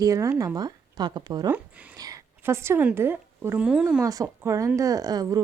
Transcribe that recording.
வீடியோலாம் நம்ம பார்க்க போகிறோம். ஃபஸ்ட்டு வந்து ஒரு 3 மாதம் குழந்த.